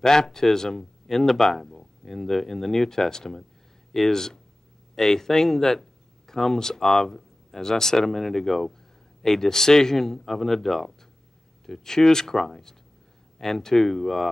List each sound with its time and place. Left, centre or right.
0.0 s speech: centre